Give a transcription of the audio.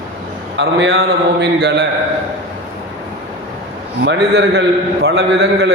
அருமையான மோமின்களை, மனிதர்கள் பல விதங்கள்.